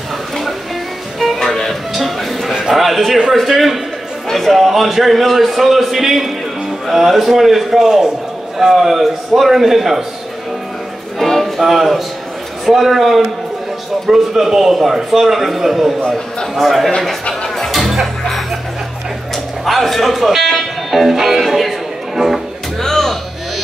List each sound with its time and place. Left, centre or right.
1.4 s music: centre
2.0 s music: centre
2.7 s a sound: centre
3.3 s a man's voice: centre
7.8 s a man's voice: centre
8.7 s a man's voice: centre
11.1 s a sound: centre
11.6 s a man's voice: centre
17.6 s music: centre
19.6 s a man's voice: centre
22.8 s music: centre